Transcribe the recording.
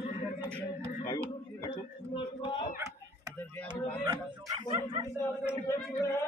बैठो।